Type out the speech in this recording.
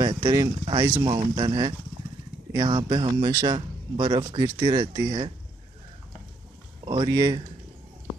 बेहतरीन ice mountain है। यहाँ पे हमेशा बर्फ गिरती रहती है और ये।